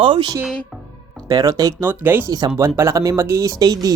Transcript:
Oshi! Pero take note guys, isang buwan pala kami mag stay dito.